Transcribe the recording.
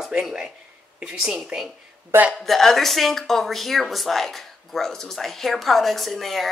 But anyway, if you see anything. But the other sink over here was like gross. It was like hair products in there.